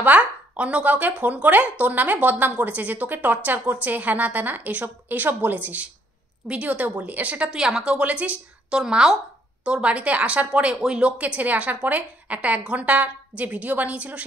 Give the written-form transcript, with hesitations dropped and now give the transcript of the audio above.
বাবা অন্য কাউকে ফোন করে তোর নামে বদনাম করেছে যে তোকে টর্চার করছে, হ্যানা ত্যানা এসব এসব বলেছিস, ভিডিওতেও বললি। সেটা তুই আমাকেও বলেছিস, তোর মাও তোর বাড়িতে আসার পরে, ওই লোককে ছেড়ে আসার পরে একটা 1 ঘন্টা যে ভিডিও বানিয়েছিল।